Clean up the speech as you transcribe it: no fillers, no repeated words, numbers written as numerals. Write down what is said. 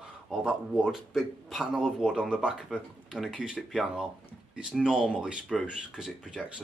All that wood, big panel of wood on the back of an acoustic piano, it's normally spruce because it projects the